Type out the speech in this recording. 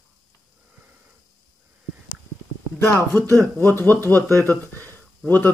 Да, вот этот, вот.